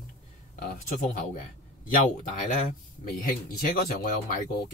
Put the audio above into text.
啊出風口嘅，有，但係咧未興，而且嗰時候我有買過。